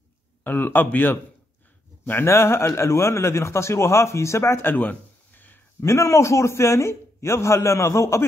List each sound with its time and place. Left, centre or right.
0.4 s a man's voice: left
4.6 s a sound: left
5.8 s a man's voice: left